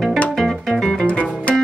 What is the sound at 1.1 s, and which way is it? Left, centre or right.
Music, left.